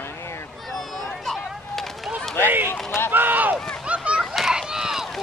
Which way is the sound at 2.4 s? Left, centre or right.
Right.